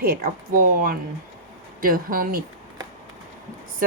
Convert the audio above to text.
Page of Wands The Hermit.